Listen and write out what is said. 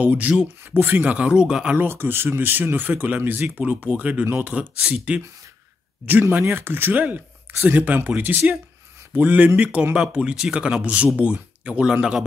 Audio, bofingaka Roga, alors que ce monsieur ne fait que la musique pour le progrès de notre cité d'une manière culturelle. Ce n'est pas un politicien. Bolembi combat politique kaka na buzobo ya kolandaka.